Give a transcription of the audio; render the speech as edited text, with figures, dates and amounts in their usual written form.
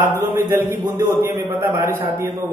बादलों में जल की बूंदें होती है, हमें पता बारिश आती है तो।